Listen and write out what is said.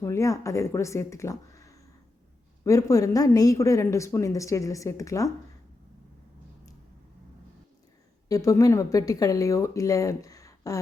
இல்லையா, அதை இது கூட சேர்த்துக்கலாம். விருப்பம் இருந்தால் நெய் கூட 2 ஸ்பூன் இந்த ஸ்டேஜில் சேர்த்துக்கலாம். எப்போவுமே நம்ம பெட்டி கடையிலையோ இல்லை.